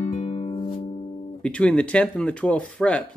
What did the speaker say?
Between the 10th and the 12th fret,